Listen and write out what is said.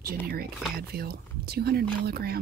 Generic Advil, 200 milligram.